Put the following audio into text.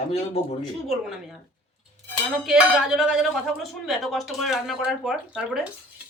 আমি যত বকবো নাকি? কিছু বলবো না আমি আর। কেন কে গাজলা গাজলা কথাগুলো শুনবে এত কষ্ট করে রান্না করার পর? তারপরে।